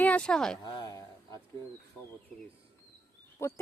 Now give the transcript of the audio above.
আসা হয়? হ্যাঁ, আজকে 6 বছর এসেছি। প্রত্যেক।